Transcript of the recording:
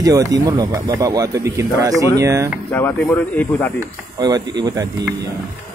Jawa Timur loh Pak, Bapak waktu bikin terasinya. Jawa Timur ibu tadi. Oh, ibu tadi. Ya.